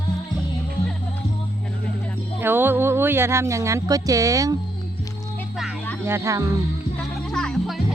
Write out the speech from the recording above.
โอ้ยโอ้ยโอ้ยอย่าทำอย่างนั้นก็เจ๊ง อย่าทำ ถ่ายคน